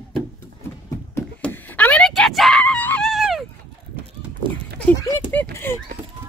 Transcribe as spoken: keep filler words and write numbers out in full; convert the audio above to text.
I'm gonna get you!